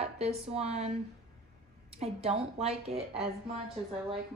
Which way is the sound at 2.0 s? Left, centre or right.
Right.